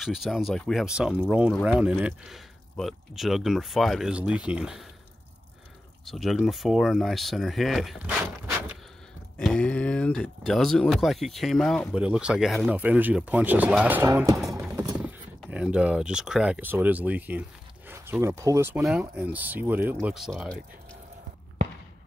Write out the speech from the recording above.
Actually sounds like we have something rolling around in it, but jug number 5 is leaking. So jug number 4, nice center hit. And it doesn't look like it came out, but it looks like it had enough energy to punch this last one and just crack it, so it is leaking. So we're going to pull this one out and see what it looks like.